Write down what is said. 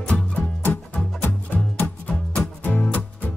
(no speech)